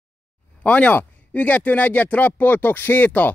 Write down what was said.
Anya, ügetőn egyet rappoltok, séta!